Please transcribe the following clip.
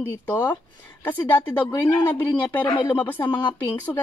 Dito. Kasi dati daw green yung nabili niya pero may lumabas na mga pink. So,